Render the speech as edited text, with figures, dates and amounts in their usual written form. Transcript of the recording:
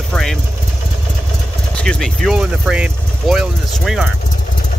Frame, excuse me, fuel in the frame, oil in the swing arm.